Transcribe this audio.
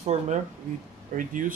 Transformer reduce.